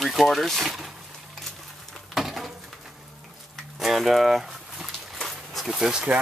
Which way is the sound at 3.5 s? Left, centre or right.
Centre.